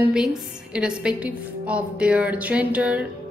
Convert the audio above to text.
Beings, irrespective of their gender,